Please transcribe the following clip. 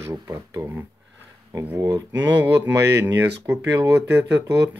Потом. Вот. Ну вот майонез купил вот этот вот.